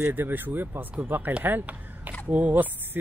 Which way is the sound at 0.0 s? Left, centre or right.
Right.